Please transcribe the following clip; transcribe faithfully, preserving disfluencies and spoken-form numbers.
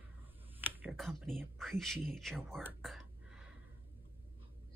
Your company appreciates your work.